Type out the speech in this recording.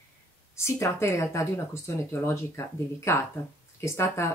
Si tratta in realtà di una questione teologica delicata, che è stata